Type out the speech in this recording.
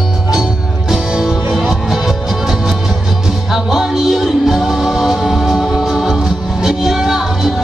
I want you to know if you're on your